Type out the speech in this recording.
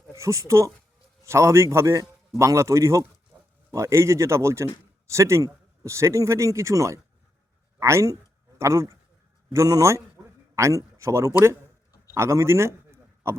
সুস্থ স্বাভাবিকভাবে বাংলা তৈরি হোক। বা এই যে যেটা বলছেন সেটিং সেটিং ফেটিং কিছু নয়, আইন কারোর জন্য নয়, আইন সবার উপরে। আগামী দিনে।